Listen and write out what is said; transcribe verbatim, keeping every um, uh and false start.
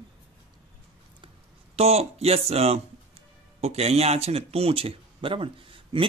તો yes, okay, અહીંયા છે ને તું છે, બરાબર.